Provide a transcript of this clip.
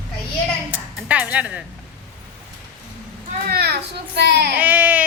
கையேடா. அந்த விளையாடுது. சூப்பர்.